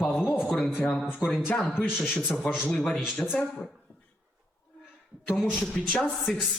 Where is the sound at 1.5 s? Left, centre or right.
Centre.